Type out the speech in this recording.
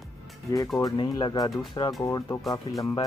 ये कोड नहीं लगा। दूसरा कोड तो काफ़ी लंबा।